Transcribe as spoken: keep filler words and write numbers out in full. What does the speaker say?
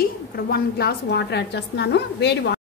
ఇక్కడ one glass water add చేస్తున్నాను, వేడి వాటర్.